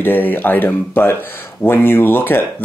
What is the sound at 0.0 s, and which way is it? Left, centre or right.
Speech, left.